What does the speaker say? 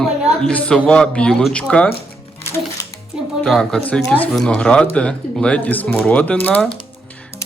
Лісова білочка. Так, а це якісь виногради, леді смородина.